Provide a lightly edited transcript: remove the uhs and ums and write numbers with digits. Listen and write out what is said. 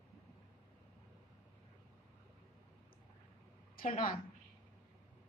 Turn on.